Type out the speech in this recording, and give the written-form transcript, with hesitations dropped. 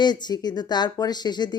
পেয়েছি, কিন্তু তারপরে শেষের দিকে।